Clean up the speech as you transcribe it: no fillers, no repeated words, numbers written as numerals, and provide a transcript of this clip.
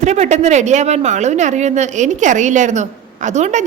ഇത്ര പെട്ടെന്ന് റെഡിയാവാൻ മാളുവിന് അറിയുമെന്ന് എനിക്കറിയില്ലായിരുന്നു. അതുകൊണ്ടാണ്.